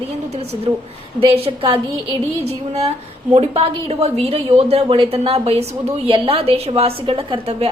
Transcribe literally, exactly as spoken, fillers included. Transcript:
ಎಂದು ತಿಳಿಸಿದರು. ದೇಶಕ್ಕಾಗಿ ಇಡೀ ಜೀವನ ಮುಡಿಪಾಗಿ ಇಡುವ ವೀರ ಯೋಧರ ಒಳಿತನ್ನ ಬಯಸುವುದು ಎಲ್ಲಾ ದೇಶವಾಸಿಗಳ ಕರ್ತವ್ಯ.